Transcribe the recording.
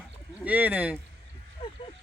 เจ้นี่